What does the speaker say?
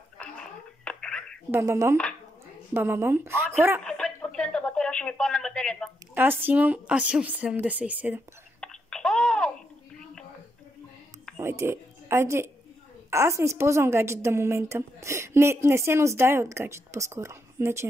Бам, бам, бам. Бам, бам, бам. Хора, 5% батерия, ще ми падне батерията. Аз имам 77. О! Айде, айде. Аз не използвам гаджет до момента. Не се нуждая от гаджет по-скоро. Не, че